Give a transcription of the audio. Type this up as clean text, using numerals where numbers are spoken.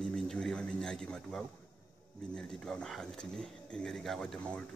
Min juurima, min ñaaguima duwaw, min neldi duwaw no hannirta ni. En gaari ga wadde mawludu.